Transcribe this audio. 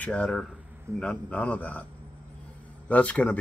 Chatter, none of that. That's going to